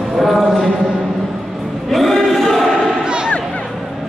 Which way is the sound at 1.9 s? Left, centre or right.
Centre.